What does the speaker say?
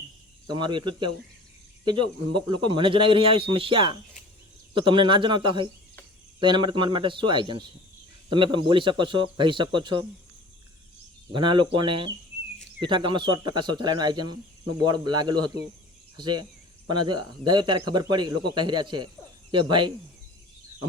તો મારું એટલું જ કહેવું કે જો લોકો મને જણાવી રહ્યા હોય સમસ્યા તો તમને ના જણાવતા હોય તો એના માટે તમારા માટે શું આયોજન છે? તમે પણ બોલી શકો છો, કહી શકો છો. ઘણા લોકોને પીઠા ગામમાં 100% શૌચાલયનું આયોજનનું બોર્ડ લાગેલું હતું હશે, પણ આજે ગયો ત્યારે ખબર પડી, લોકો કહી રહ્યા છે કે ભાઈ.